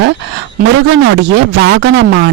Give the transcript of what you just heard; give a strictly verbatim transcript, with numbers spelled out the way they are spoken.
முருகனுடைய வாகனமான.